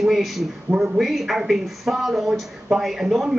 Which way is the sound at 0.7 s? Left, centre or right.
Right.